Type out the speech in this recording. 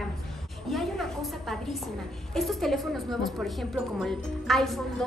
Y hay una cosa padrísima. Estos teléfonos nuevos, por ejemplo, como el iPhone.